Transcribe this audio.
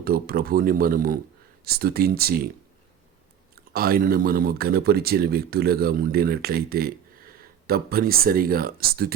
ప్రభువుని మనము స్తుతించి ఆయనను మనము ఘనపరిచిన వ్యక్తులుగా ఉండినట్లయితే తప్పనిసరిగా స్తుతి.